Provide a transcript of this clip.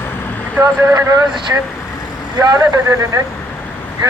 İtiraz edebilmemiz için ihale bedelinin.